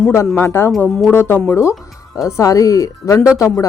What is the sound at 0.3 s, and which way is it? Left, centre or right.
A woman's voice, left.